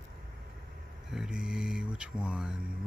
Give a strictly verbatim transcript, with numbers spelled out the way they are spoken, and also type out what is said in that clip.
thirty, which one?